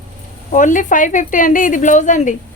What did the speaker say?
Only 550 అండి. ఇది blouse అండి.